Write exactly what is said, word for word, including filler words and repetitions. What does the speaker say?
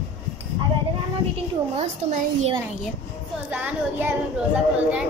I by the way, I'm not eating too much, तो मैंने ये बनाई है। तो अजान हो रही है, अब हम रोज़ा खोलते हैं।